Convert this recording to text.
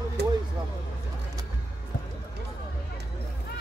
Dois lá.